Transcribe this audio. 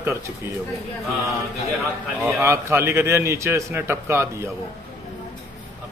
कर चुकी है वो। हाँ, देखिए हाथ खाली और हाथ खाली कर दिया, नीचे इसने टपका दिया वो।